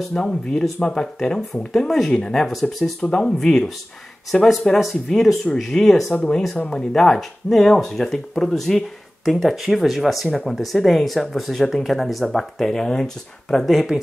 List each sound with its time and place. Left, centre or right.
0.1 s speech: centre
2.8 s speech: centre